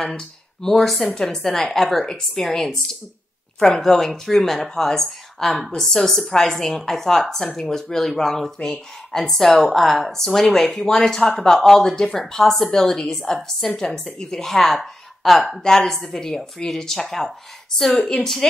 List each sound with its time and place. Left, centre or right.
0.1 s a woman's voice: centre